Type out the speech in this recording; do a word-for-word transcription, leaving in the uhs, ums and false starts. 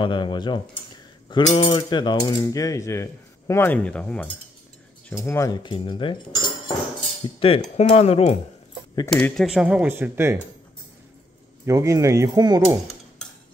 하다는 거죠. 그럴 때 나오는 게 이제 호만입니다. 호만. 지금 호만이 이렇게 있는데 이때 호만으로 이렇게 retraction 하고 있을 때 여기 있는 이 홈으로.